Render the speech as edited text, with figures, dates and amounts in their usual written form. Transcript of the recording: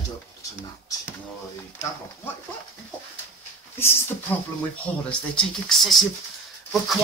Don't want a nut. What? This is the problem with haulers. They take excessive requirements.